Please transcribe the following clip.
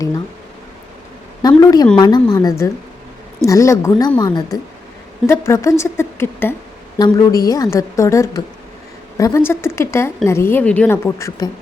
அப்படின்னா, நம்மளுடைய மனமானது, நல்ல குணமானது இந்த பிரபஞ்சத்துக்கிட்ட நம்மளுடைய அந்த தொடர்பு, பிரபஞ்சத்துக்கிட்ட நிறைய வீடியோ நான் போட்டிருப்பேன்.